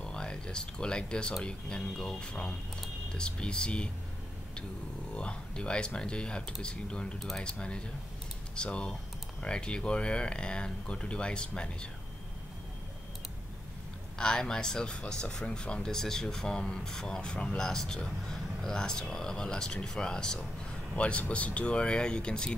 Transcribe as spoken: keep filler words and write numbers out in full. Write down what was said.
I'll just go like this, or you can go from this P C to device manager. You have to basically go into device manager. So right click over here and go to device manager. I myself was suffering from this issue from for, from last uh, last uh, about last twenty-four hours. So what you're supposed to do over here, you can see